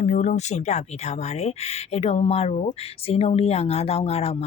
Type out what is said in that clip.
မျိုးလုံးရှင်ပြပေးထားပါတယ်။အဲ့တော့မမတို့ဈေးနှုန်းလေးက9500ပါ။